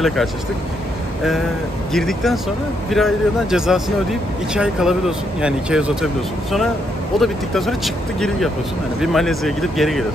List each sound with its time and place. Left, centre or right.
0.0 s speech: centre
1.9 s speech: centre
7.2 s speech: centre